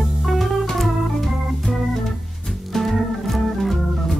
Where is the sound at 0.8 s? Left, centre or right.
Centre.